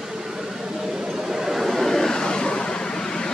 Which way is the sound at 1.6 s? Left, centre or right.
Centre.